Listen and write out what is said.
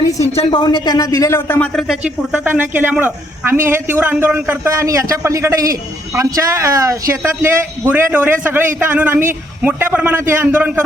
आणि सिंचन भाऊंनी त्यांना दिलेलं होतं, मात्र त्याची पूर्तता न केल्यामुळं आम्ही हे तीव्र आंदोलन करतोय. आणि याच्या पलीकडेही आमच्या शेतातले गुरे ढोरे सगळे इथं आणून आम्ही मोठ्या प्रमाणात हे आंदोलन करू.